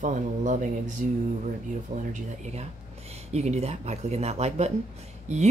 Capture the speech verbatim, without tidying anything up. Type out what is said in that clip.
Fun, loving, exuberant, beautiful energy that you got. You can do that by clicking that like button. You